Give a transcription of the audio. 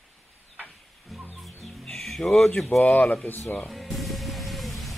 Show de bola, pessoal.